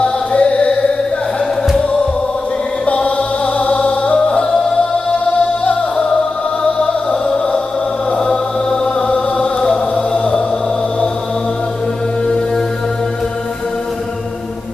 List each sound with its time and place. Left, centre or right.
0.0 s music: left
2.9 s music: left